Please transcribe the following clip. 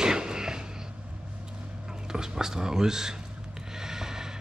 Das passt auch alles.